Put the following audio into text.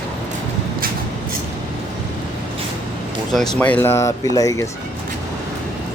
Pusang smile na pilay, guys.